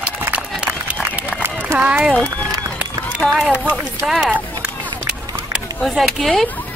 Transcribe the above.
Kyle, what was that? Was that good?